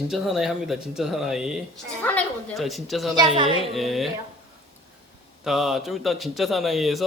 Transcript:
진짜 사나이 합니다. 진짜 사나이. 진짜 사나이가 뭔데요? 자, 진짜 사나이. 예. 자, 좀 이따 진짜 사나이에서.